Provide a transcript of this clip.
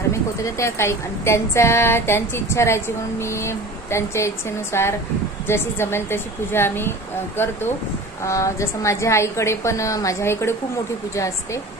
धार्मिक होते तर त्या काही आणि त्यांची इच्छा राहायची म्हणून मी त्यांच्या इच्छेनुसार जशी जमेल तशी पूजा आम्ही करतो. जसं माझ्या आईकडे पण, माझ्या आईकडे खूप मोठी पूजा असते.